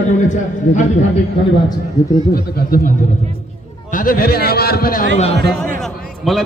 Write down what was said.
हुनेछ। हार्दिक हार्दिक धन्यवाद छ। गजब मान्छे रहेछ। आज धेरै आभार पनि आउनु भएको छ मलाई।